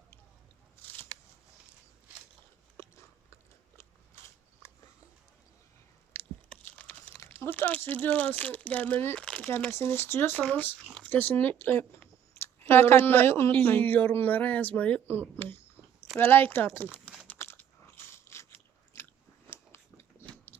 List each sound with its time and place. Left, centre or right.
2.7 s biting: left
6.7 s a sound: centre
7.8 s speech: left
9.1 s speech: centre
9.7 s speech: left
17.3 s biting: left
20.2 s biting: left